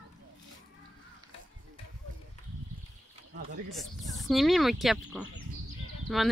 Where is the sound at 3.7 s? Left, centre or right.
Centre.